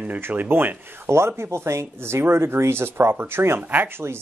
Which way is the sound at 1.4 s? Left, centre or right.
Right.